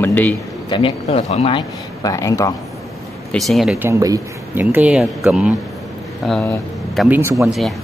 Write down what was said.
Mình đi cảm giác rất là thoải mái và an toàn. Thì xe được trang bị những cái cụm cảm biến xung quanh xe.